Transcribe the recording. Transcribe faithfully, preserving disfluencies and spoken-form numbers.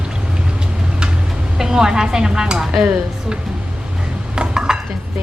เป็นงัวท้าใส่น้ำลังวะ เออ สุด จัง